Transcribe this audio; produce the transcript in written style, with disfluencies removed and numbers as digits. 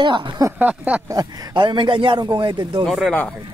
A mí me engañaron con este entonces. No relaje.